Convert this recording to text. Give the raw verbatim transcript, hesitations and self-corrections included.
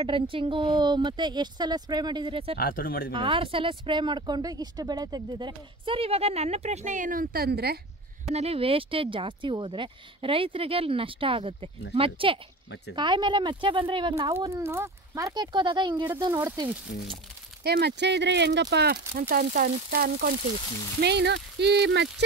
ಡ್ರಂಚಿಂಗು ಮತ್ತೆ ಎಷ್ಟು ಸಲ ಸ್ಪ್ರೇ ಮಾಡಿದಿರ ಸರ್? ಆರು ಸಲ ಸ್ಪ್ರೇ ಮಾಡಿಕೊಂಡು ಇಷ್ಟು ಬೆಳೆ ತೆಗೆದಿದ್ದಾರೆ ಸರ್. ಇವಾಗ ನನ್ನ ಪ್ರಶ್ನೆ ಏನು ಅಂತಂದರೆ, ನಲ್ಲಿ ವೇಸ್ಟೇಜ್ ಜಾಸ್ತಿ ಹೋದರೆ ರೈತರಿಗೆ ಅಲ್ಲಿ ನಷ್ಟ ಆಗುತ್ತೆ. ಮಚ್ಚೆ ಕಾಯಿ ಮೇಲೆ ಮಚ್ಚೆ ಬಂದರೆ ಇವಾಗ ನಾವು ಮಾರ್ಕೆಟ್ಗೆ ಹೋದಾಗ ಹಿಂಗೆ ಹಿಡಿದು ನೋಡ್ತೀವಿ, ಏ ಮಚ್ಚೆ ಇದ್ರೆ ಹೆಂಗಪ್ಪ ಅಂತ ಅಂತ ಅಂತ ಅನ್ಕೊಂತೀವಿ. ಮೇಯ್ನು ಈ ಮಚ್ಚೆ.